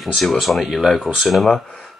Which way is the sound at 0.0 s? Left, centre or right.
Centre.